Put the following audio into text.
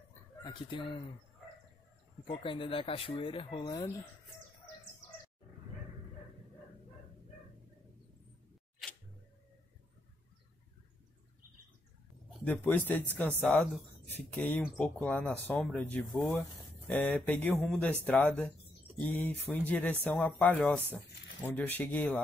Aqui tem um pouco ainda da cachoeira rolando. Depois de ter descansado, fiquei um pouco lá na sombra, de boa. Peguei o rumo da estrada e fui em direção à Palhoça, onde eu cheguei lá.